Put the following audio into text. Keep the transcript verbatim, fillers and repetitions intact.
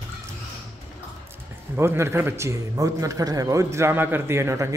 बहुत नटखट बच्ची है, बहुत नटखट है, बहुत ड्रामा करती है, नौटंकी।